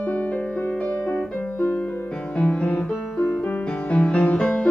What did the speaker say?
(no speech)